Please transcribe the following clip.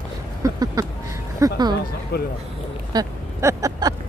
That car's not good enough.